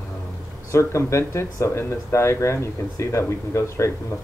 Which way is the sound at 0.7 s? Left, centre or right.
Left.